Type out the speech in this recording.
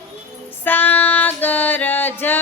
સાગર.